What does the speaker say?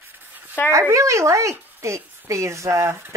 Sorry. I really like these.